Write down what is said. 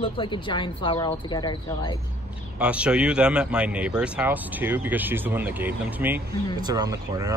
Look like a giant flower altogether, I feel like. I'll show you them at my neighbor's house too, because she's the one that gave them to me. It's around the corner.